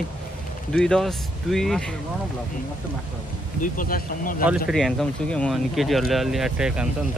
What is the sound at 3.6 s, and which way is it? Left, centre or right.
Speech, left.